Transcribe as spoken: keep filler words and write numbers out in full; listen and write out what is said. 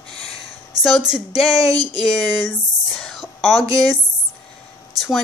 So today is August